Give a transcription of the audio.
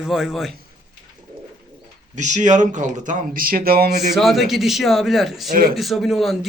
Vay vay. Dişi yarım kaldı, tamam. Dişe devam edebilirler. Sağdaki dişi abiler. Sinekli sabuni olan.